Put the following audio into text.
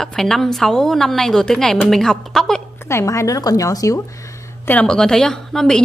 Chắc phải 5-6 năm nay rồi, tới ngày mà mình học tóc ấy, cái ngày mà hai đứa nó còn nhỏ xíu. Thế là mọi người thấy chưa, nó bị.